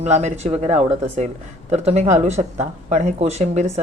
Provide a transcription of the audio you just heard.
शिमला मिरची वगैरे आवडत असेल तर तुम्ही घालू शकता, पण हे कोशिंबीर.